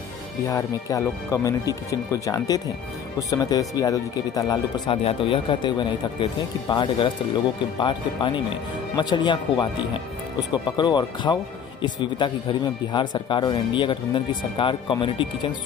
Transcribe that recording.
बिहार में क्या लोग कम्युनिटी किचन को जानते थे? उस समय तेजस्वी यादव जी के पिता लालू प्रसाद यादव यह कहते हुए नहीं थकते थे कि बाढ़ग्रस्त लोगों के बाढ़ के पानी में मछलियां खूब आती हैं, उसको पकड़ो और खाओ। इस विविधता की घड़ी में बिहार सरकार और एनडीए गठबंधन की सरकार कम्युनिटी किचन।